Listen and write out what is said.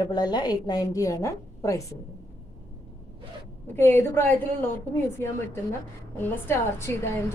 അല്ല, 890 ആണ് പ്രൈസ് വരുന്നത്. നമുക്ക് ഏത് പ്രായത്തിലുള്ളവർക്കും യൂസ് ചെയ്യാൻ പറ്റുന്ന നല്ല സ്റ്റാർച്ച് ചെയ്ത് അയൺ.